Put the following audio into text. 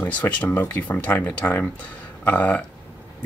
Switch to Moki from time to time.